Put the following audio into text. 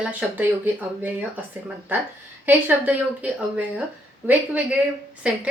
त्याला शब्दयोगी अव्यय असे म्हणतात. हे शब्दयोगी अव्यय वेगवेगळे सेंटेन्स.